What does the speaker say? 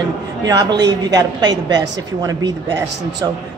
You know, I believe you got to play the best if you want to be the best. And so